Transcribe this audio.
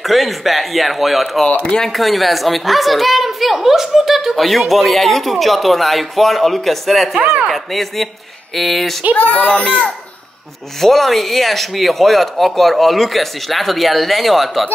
Könyvbe ilyen hajat. Milyen könyv ez, amit Az a Adam film. Most mutattuk. Valami ilyen YouTube csatornájuk van, a Lucas szereti ezeket nézni, és valami ilyesmi hajat akar a Lucas is, látod, ilyen lenyaltat.